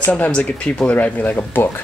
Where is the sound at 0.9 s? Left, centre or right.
Left.